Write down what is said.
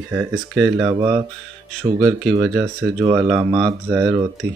है। इसके अलावा शुगर की वजह से जो अलामात ज़ाहिर होती।